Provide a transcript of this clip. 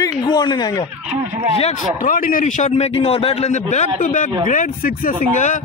Big ஒன்னுங்க இங்க. Extraordinary shot making அவர் பேட்ல இருந்து back to back great sixes இங்க.